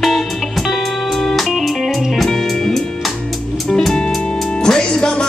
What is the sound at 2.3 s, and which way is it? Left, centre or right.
Music, centre.